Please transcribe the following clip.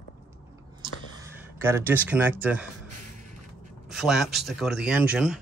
Got to disconnect the flaps that go to the engine.